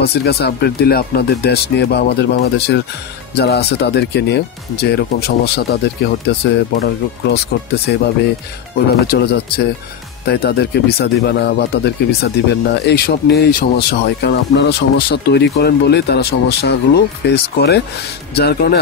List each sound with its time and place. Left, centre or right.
0.0 s speech: left